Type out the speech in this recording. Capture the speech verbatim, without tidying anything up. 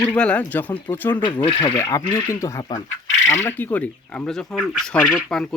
দুপুরবেলা যখন প্রচণ্ড রোদ হবে, আপনিও কিন্তু হাঁপান। আমরা কি করি, আমরা যখন শরবত পান করি।